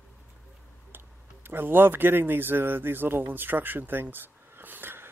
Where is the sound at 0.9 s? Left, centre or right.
Right.